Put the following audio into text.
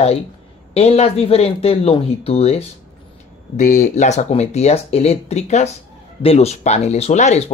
Hay en las diferentes longitudes de las acometidas eléctricas de los paneles solares.